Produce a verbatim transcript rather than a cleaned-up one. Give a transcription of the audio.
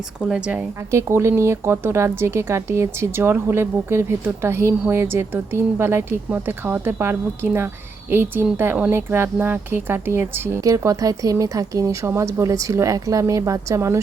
স্কুলে যায়। তাকে কোলে নিয়ে কত রাত জেগে কাটিয়েছি। জ্বর হলে বুকের ভেতরটা হিম হয়ে যেত। তিন বেলায় ঠিকমতো খাওয়াতে পারবো কি না এই চিন্তায় অনেক রাত না খেয়ে কাটিয়েছি। লোকের কথায় থেমে থাকিনি। সমাজ বলেছিল, একলা মেয়ে বাচ্চা মানুষ।